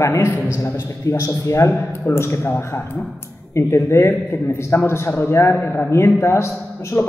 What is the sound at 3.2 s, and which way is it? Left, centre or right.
A man's voice, left.